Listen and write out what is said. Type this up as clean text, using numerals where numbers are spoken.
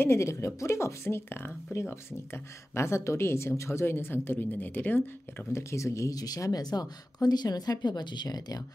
애들이 그래요. 뿌리가 없으니까. 뿌리가 없으니까. 마사돌이 지금 젖어 있는 상태로 있는 애들은 여러분들 계속 예의주시하면서 컨디션을 살펴봐 주셔야 돼요.